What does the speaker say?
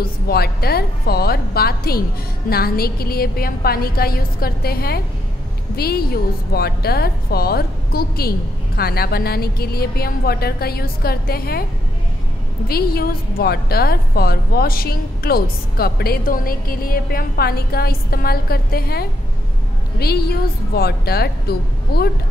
Water for bathing, नहाने के लिए भी हम पानी का यूज़ करते हैं। We use water for cooking, खाना बनाने के लिए भी हम वाटर का यूज़ करते हैं। We use water for washing clothes, कपड़े धोने के लिए भी हम पानी का इस्तेमाल करते हैं। We use water to put